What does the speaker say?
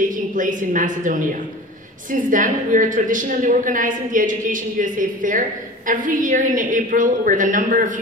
Taking place in Macedonia. Since then, we are traditionally organizing the EducationUSA Fair every year in April, where the number of